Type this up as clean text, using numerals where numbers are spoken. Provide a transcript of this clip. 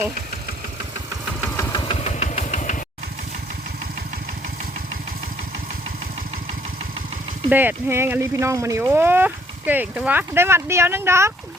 แดดแฮงอันนี้พี่น้องมานี่โอ้เก่งแต่ว่าได้หมัดเดียวนึงดอก